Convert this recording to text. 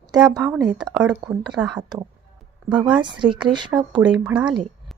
त्या भावनेत अडकून राहतो. भगवान श्रीकृष्ण पुढे म्हणाले.